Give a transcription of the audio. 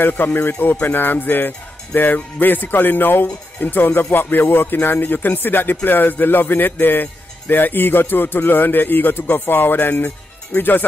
Welcome me with open arms. They're basically now, in terms of what we're working on, you can see that the players, they're loving it. They are eager to learn, they're eager to go forward, and we just